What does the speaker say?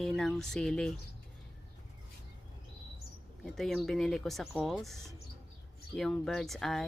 Ng sili. Ito yung binili ko sa Coles. Yung bird's eye.